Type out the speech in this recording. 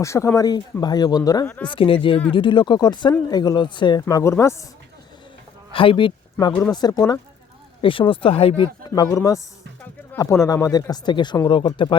মৎস্য খামারি ভাই ও বন্ধুরা, স্ক্রিনে যে ভিডিওটি লক্ষ্য করছেন এগুলো হচ্ছে মাগুর মাছ, হাইব্রিড মাগুর মাছের পোনা। এই সমস্ত হাইব্রিড মাগুর মাছ আপনারা আমাদের কাছ থেকে সংগ্রহ করতে পারেন।